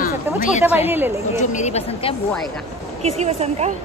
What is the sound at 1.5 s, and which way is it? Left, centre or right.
Speech, left.